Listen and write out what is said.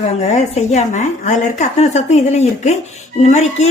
செய்யாமல் அதில் இருக்க அத்தனை சத்தும் இதுலேயும் இருக்குது. இந்த மாதிரி.